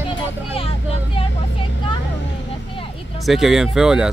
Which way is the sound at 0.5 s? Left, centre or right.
Left.